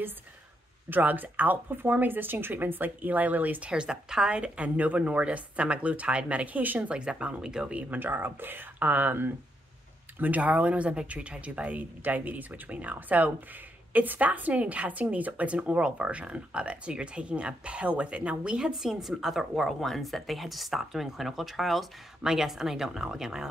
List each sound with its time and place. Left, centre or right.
0.8 s speech: right
3.7 s speech: centre; by 6.9 s right
6.9 s speech: centre
7.9 s speech: right; by 23.5 s centre